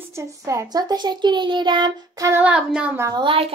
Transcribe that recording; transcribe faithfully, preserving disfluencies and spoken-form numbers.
Üçün sizə çox təşəkkür edirəm. Kanala abunə olmağı, like.